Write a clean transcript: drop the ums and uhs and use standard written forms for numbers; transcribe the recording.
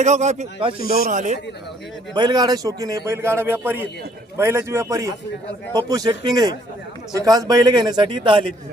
गाव काशिंब्यावरून आले. बैलगाडा शौकीन आहे, बैलगाडा व्यापारी आहे, बैलाचे व्यापारी आहे. पप्पू शेठ पिंगळे हे खास बैल घेण्यासाठी इथं आले.